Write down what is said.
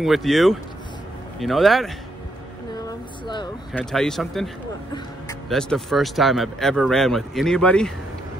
With you. You know that? No, I'm slow. Can I tell you something? What? That's the first time I've ever ran with anybody.